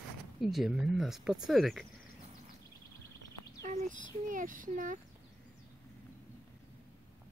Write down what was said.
Idziemy na spacerek. Ale śmieszna.